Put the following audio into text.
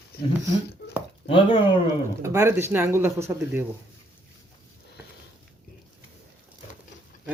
বাইরে দিস না, আঙ্গুল খোসা দিয়ে দেবো।